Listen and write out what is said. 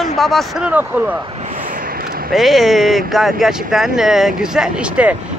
Babasının okulu. Ve gerçekten güzel işte.